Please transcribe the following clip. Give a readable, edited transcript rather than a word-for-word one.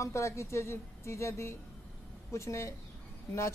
तरह की चीज़ें दी, कुछ ने।